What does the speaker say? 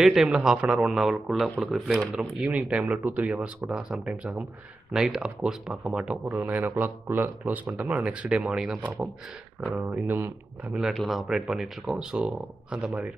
டே டைமில் half an hour 1 ஹவருக்குள்ளே உங்களுக்கு reply வந்துடும். ஈவினிங் டைமில் 2-3 ஹவர்ஸ் கூட சம்டைம்ஸ் ஆகும். Night of course பார்க்க மாட்டோம். ஒரு 9 o'clockக்குள்ளே க்ளோஸ் பண்ணிட்டோம்னா next day morning தான் பார்ப்போம். இன்னும் தமிழ்நாட்டில் தான் ஆப்ரேட் பண்ணிகிட்ருக்கோம். ஸோ அந்த மாதிரி.